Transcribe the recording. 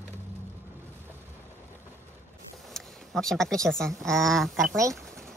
В общем, подключился CarPlay.